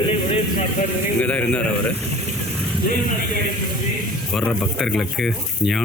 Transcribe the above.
இங்கே தான் இருந்தார் அவர். வர்ற பக்தர்களுக்கு ஞான.